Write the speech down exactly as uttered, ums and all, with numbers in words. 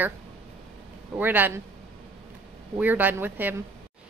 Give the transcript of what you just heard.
We're done. We're done with him.